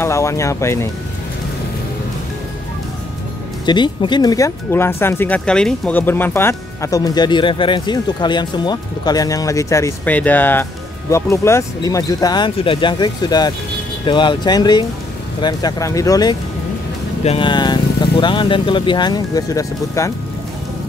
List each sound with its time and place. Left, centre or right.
0.0 s speech: centre
3.6 s speech: centre